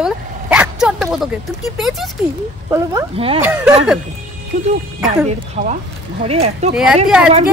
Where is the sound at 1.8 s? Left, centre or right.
Centre.